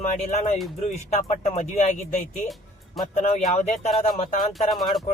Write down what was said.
ಮಾಡಿಲ್ಲ. ನಾವ್ ಇಬ್ರು ಇಷ್ಟಪಟ್ಟ ಮದ್ವೆ ಆಗಿದ್ದೈತಿ. ಮತ್ತ ನಾವು ಯಾವುದೇ ತರದ ಮತಾಂತರ ಮಾಡ್ಕೊಂಡು.